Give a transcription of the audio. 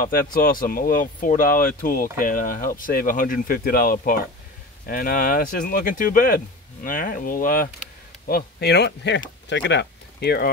That's awesome. A little $4 tool can help save a $150 part. And this isn't looking too bad. All right, well, you know what? Here, check it out. Here